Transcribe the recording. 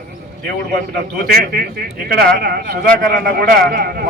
దేవుడు పంపిన దూతే. ఇక్కడ సుధాకర్ అన్న కూడా.